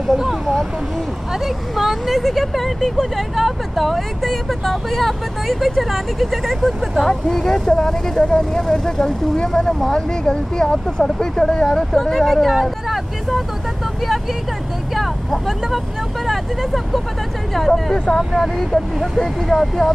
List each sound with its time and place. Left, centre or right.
0.1 s speech: centre
7.1 s speech: centre
15.0 s speech: centre
17.9 s speech: left
19.1 s speech: centre